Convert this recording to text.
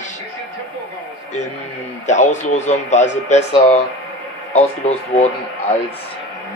In der Auslosung, weil sie besser ausgelost wurden als